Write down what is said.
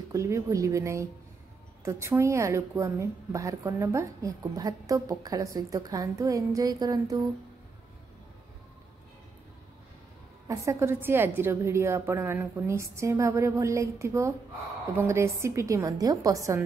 ବିଲକୁଲ ବି ଭୁଲିବେ ନାହିଁ। ତ ଛୁଇଁ ଆଳୁକୁ ଆମେ ବାହାର କରିନେବା। ଏହାକୁ ଭାତ ପଖାଳ ସହିତ ଖାଆନ୍ତୁ, ଏନ୍ଜୟ କରନ୍ତୁ। ଆଶା କରୁଛି ଆଜିର ଭିଡ଼ିଓ ଆପଣମାନଙ୍କୁ ନିଶ୍ଚୟ ଭାବରେ ଭଲ ଲାଗିଥିବ ଏବଂ ରେସିପିଟି ମଧ୍ୟ ପସନ୍ଦ।